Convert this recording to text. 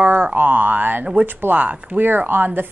Are on which block? We are on the